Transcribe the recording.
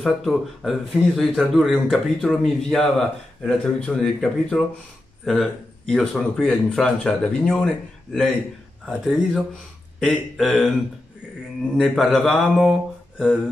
Finito di tradurre un capitolo, mi inviava la traduzione del capitolo. Io sono qui in Francia ad Avignone, lei a Treviso, e ne parlavamo.